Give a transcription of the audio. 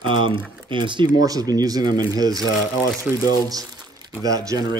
And Steve Morse has been using them in his LS3 builds that generate.